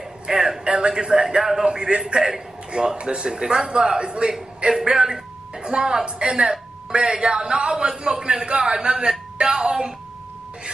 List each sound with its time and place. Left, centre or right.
0.3 s a man's voice: right
3.0 s a man's voice: right